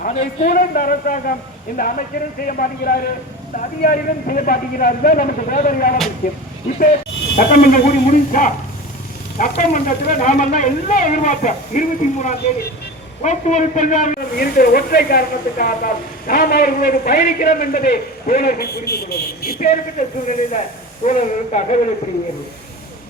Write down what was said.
அதை கூட இந்த அரசாங்கம், இந்த அமைச்சரும் செய்ய மாட்டேங்கிறாரு, இந்த அதிகாரிகளும் செய்ய மாட்டேங்கிறாரு. தான் நமக்கு வேதனையான விஷயம். இப்ப சட்டமன்றம் கூடி முடிஞ்சா சட்டமன்றத்தில் நாமெல்லாம் எல்லாம் எதிர்பார்ப்போம். 23ஆம் தேதி போக்குவரத்து தொழிலாளர்கள் இருக்கிற ஒற்றை காரணத்துக்காக தான் நாம் அவர்களோடு பயணிக்கிறோம் என்பதை தோழர்கள் புரிந்து கொள்ள வேண்டும். இப்பேற்பட்ட சூழ்நிலையில தோழர்களுக்கு அகவலை உயர்வு.